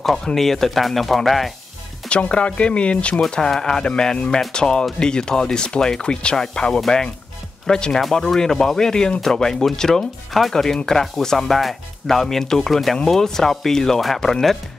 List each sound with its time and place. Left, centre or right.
0.2 s speech: centre
2.0 s speech: left
3.2 s speech: centre